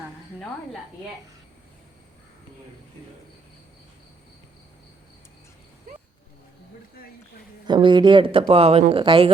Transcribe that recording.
No അല്ല, ഏ. Video എടുത്തപ്പോൾ അവൻ കൈ.